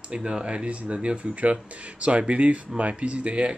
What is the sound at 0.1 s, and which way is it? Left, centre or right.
Speech, right.